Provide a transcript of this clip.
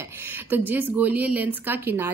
तो जिस गोलीय लेंस का किनारे।